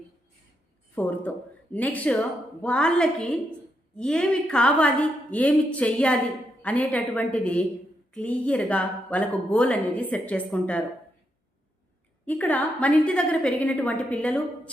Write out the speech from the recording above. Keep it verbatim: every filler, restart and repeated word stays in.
Fourth. Next వాళ్ళకి ఏమి కావాలి, ఏమి చెయ్యాలి అనేటటువంటిది క్లియర్గా వాళ్ళకు గోల్ అనేది సెట్ చేసుకుంటారు. ఇక్కడ మన ఇంటి దగ్గర పెరిగినటువంటి పిల్లలు.